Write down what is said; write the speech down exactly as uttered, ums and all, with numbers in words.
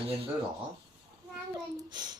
เงินด้วยเหรอ หน้าเงิน